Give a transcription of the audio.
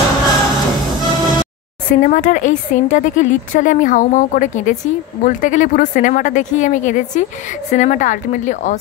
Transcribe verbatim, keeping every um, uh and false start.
সিনেমাটার এই সিনটা দেখে লিটারালি আমি হাউমাউ করে কেঁদেছি। বলতে গেলে পুরো সিনেমাটা দেখেই আমি কেঁদেছি। সিনেমাটা আলটিমেটলি।